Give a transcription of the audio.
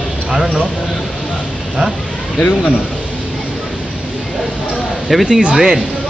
I don't know. হ্যাঁ? এরকম কেন? Everything is red.